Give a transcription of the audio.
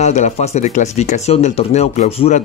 De la fase de clasificación del torneo Clausura.